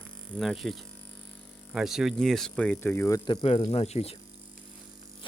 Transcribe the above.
Значить, а сьогодні іспитую. От тепер, значить,